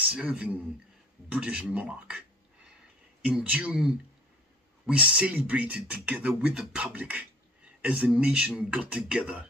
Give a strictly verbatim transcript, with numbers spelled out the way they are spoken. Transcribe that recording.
Serving British monarch. In June, we celebrated together with the public as the nation got together.